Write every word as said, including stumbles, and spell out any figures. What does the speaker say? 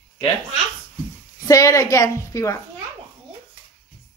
¿Qué? Say it again if you want.